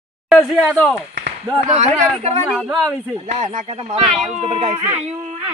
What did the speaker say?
છે આ તો 10 10 આવી આવી કરવાની? હાથમાં આવી છે. અલ્યા, એના કરતા મારો વાળું જબર ગાય છે.